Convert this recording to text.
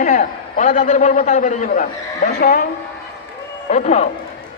হ্যাঁ, ওরা যাদের বলবো তারা বেরিয়ে যাবো। বসো, ওঠো।